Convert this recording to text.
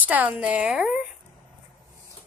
Down there.